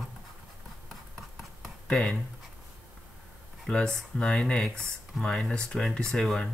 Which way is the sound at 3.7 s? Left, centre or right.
Centre.